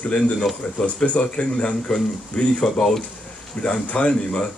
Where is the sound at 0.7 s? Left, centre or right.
Left.